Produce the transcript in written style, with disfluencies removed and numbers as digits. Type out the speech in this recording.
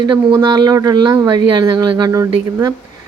മൂന്നാറിലോട്ടുള്ള വഴിയാണ് ഞങ്ങൾ കണ്ടുകൊണ്ടിരിക്കുന്നത്.